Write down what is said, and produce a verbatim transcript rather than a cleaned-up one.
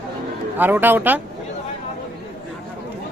আর ওটা ওটা?